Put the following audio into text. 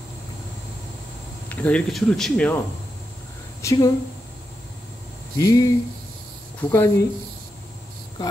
그러니까 이렇게 줄을 치면 지금 이 구간이.